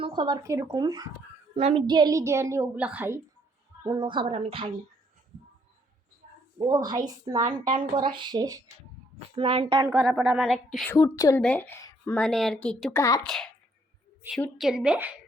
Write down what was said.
অন্য খাবার কীরকম, আমি ডেলি ডেলি ওগুলা খাই, অন্য খাবার আমি খাই না। ও ভাই, স্নান টান করা শেষ। স্নান টান করার পর আমার একটু শ্যুট চলবে, মানে আর কি একটু কাজ শ্যুট চলবে।